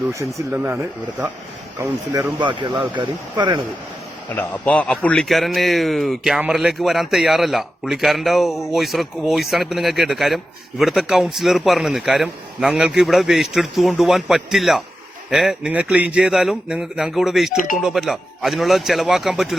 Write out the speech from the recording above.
Solutions ഇല്ലെന്നാണ് ഇവിടുത്തെ കൗൺസിലറും ബാക്കിയുള്ള ആൾക്കാരും പറയണത്. കണ്ടാ? അപ്പൊ ആ പുള്ളിക്കാരന് ക്യാമറയിലേക്ക് വരാൻ തയ്യാറല്ല. പുള്ളിക്കാരന്റെ വോയിസ് ആണ് ഇപ്പൊ നിങ്ങൾക്ക് കേട്ടത്. കാര്യം ഇവിടുത്തെ കൗൺസിലർ പറഞ്ഞത്, കാര്യം ഞങ്ങൾക്ക് ഇവിടെ വേസ്റ്റ് എടുത്തു കൊണ്ടുപോകാൻ പറ്റില്ല. നിങ്ങൾ ക്ലീൻ ചെയ്താലും ഞങ്ങൾക്ക് ഇവിടെ വേസ്റ്റ് എടുത്തു കൊണ്ടുപോകാൻ പറ്റില്ല, അതിനുള്ള ചെലവാക്കാൻ പറ്റില്ല.